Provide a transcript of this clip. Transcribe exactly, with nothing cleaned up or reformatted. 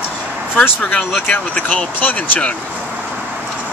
First, we're going to look at what they call plug and chug.